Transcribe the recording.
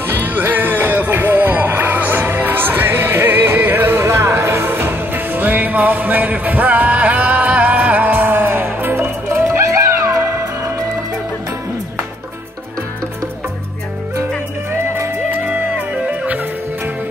You have a voice, stay alive, flame of native pride.